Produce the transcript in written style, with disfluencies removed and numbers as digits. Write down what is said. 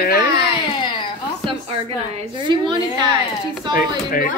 Some organizers. She wanted that. She saw it.